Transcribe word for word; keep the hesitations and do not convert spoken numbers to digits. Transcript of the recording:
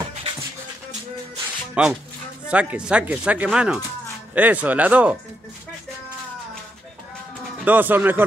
Vamos. Saque, saque, saque mano. Eso, la dos. Dos son mejor.